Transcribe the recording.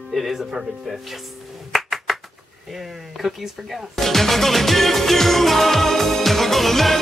It is a perfect fifth. Yes. Yay. Cookies for gas. Never gonna give you up, never gonna let.